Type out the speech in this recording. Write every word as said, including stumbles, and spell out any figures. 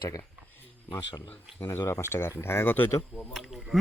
টাকা। মাশাল্লাহ, এখানে জোড়া পাঁচ টাকা। ঢাকায় কত হইতো?